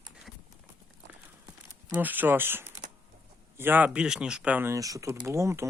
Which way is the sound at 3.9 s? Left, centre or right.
Centre.